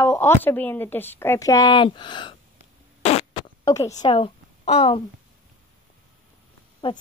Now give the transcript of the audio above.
Will also be in the description. Okay, so, let's